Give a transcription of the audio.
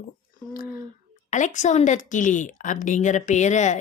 Alexander கிளி அப்படிங்கிற பேரை.